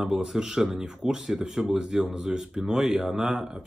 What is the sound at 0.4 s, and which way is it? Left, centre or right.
Speech, centre.